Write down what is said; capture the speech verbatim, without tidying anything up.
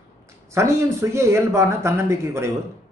சனியின் சுய இயல்பான தன்னம்பிக்கை குறைவு.